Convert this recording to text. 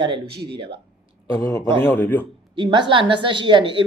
ရတဲ့လူရှိသေးတယ်ဗျ ဘယ်နှယောက်လဲပြော။ ဒီမတ်လ28ရက်နေ့။